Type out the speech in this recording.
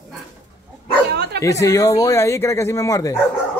Y si yo voy ahí, ¿cree que sí me muerde?